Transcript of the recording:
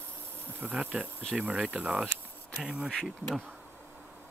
I forgot to zoom her out the last time I was shooting them.